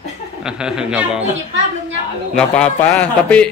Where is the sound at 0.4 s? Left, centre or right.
Centre.